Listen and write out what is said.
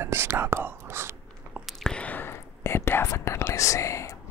And snuggles. It definitely seems.